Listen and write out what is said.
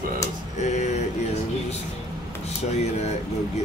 And yeah, we just show you that. Go get.